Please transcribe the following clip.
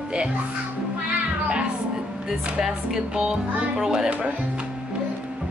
This basketball hoop or whatever.